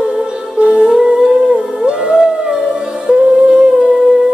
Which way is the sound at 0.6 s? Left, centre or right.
Right.